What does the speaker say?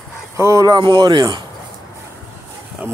Whole lot more of them.